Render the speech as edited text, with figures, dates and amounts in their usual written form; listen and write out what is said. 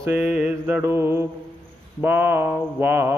Says the dog, bow wow.